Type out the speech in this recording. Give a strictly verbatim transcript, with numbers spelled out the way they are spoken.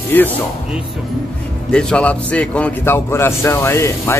Isso? Isso. Deixa eu falar pra você como que tá o coração aí. Mais